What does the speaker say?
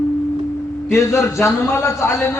ते जर जन्मालाच आले ना.